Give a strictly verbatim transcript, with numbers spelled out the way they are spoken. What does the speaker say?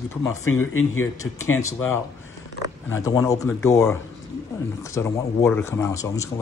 Put my finger in here to cancel out, and I don't want to open the door because I don't want water to come out. So I'm just gonna